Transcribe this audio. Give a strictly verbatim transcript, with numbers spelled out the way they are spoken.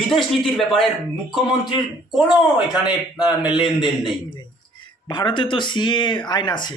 বিদেশ নীতির ব্যাপারে মুখ্যমন্ত্রীর কোনো এখানে আহ, লেনদেন নেই। নেই। ভারতে তো সিএ আইন আছে।